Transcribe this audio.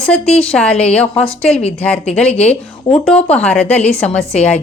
ವಸತಿ ಶಾಲೆಯ ಹಾಸ್ಟೆಲ್ ವಿದ್ಯಾರ್ಥಿಗಳಿಗೆ ಊಟೋಪಹಾರದಲ್ಲಿ ಸಮಸ್ಯೆಯಾಗಿದೆ.